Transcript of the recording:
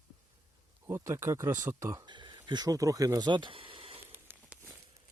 От така красота. Пішов трохи назад.